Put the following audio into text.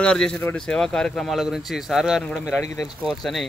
గారు చేసేటువంటి సేవా కార్యక్రమాల గురించి సార్ గారిని కూడా మీరు అడిగి తెలుసుకోవచ్చని.